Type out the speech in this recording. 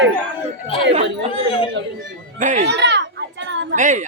டேய் டேய்.